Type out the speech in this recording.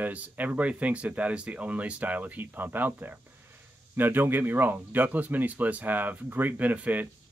Everybody thinks that that is the only style of heat pump out there. Now, don't get me wrong, ductless Minisplits have great benefit.